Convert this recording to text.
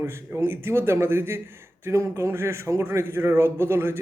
এবং ইতিমধ্যে আমরা দেখেছি তৃণমূল কংগ্রেসের সংগঠনে কিছুটা রদবদল হয়েছে।